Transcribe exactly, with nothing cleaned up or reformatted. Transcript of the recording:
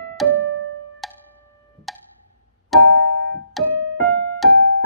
(no speech)